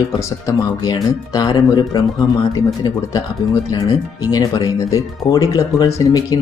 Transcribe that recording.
പ്രസക്തമാവുകയാണ്. താരം ഒരു പ്രമുഖ മാധ്യമത്തിന് കൊടുത്ത അഭിമുഖത്തിലാണ് ഇങ്ങനെ പറയുന്നത്. കോടി ക്ലബ്ബുകൾ സിനിമയ്ക്ക്.